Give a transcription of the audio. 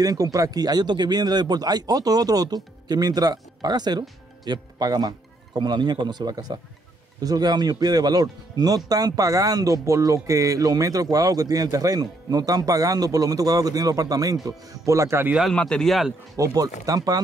Quieren comprar aquí, hay otros que vienen del aeropuerto, hay otro que mientras paga cero, ella paga más, como la niña cuando se va a casar. Eso es lo que llama miopía de valor. No están pagando por los metros cuadrados que tiene el terreno, no están pagando por los metros cuadrados que tiene el apartamento, por la calidad del material, están pagando.